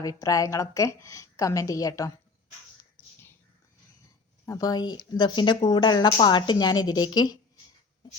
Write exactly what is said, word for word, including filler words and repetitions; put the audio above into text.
അഭിപ്രായങ്ങളൊക്കെ കമൻറ്റ് ചെയ്യാം കേട്ടോ. അപ്പോൾ ഈ ദഫിന്റെ കൂടെയുള്ള പാട്ട് ഞാൻ ഇതിലേക്ക്.